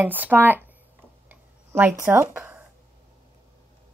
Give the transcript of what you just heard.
And Spot lights up.